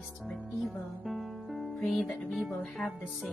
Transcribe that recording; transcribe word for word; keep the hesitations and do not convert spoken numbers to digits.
With evil, pray that we will have the same.